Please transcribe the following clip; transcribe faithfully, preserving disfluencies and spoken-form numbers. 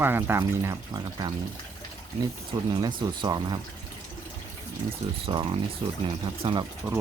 ว่ากันตามนี้นะครับว่ากันตามนี้ อันนี้สูตรหนึ่งและสูตรสองนะครับ อันนี้สูตรสองอันนี้สูตรหนึ่งครับสำหรับ